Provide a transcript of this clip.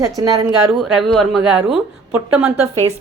సత్యనారాయణ గారు, రవివర్మ గారు పుట్టమంతో ఫేస్.